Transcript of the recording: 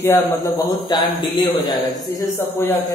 क्या मतलब बहुत टाइम डिले हो जाएगा। जैसे सपोज।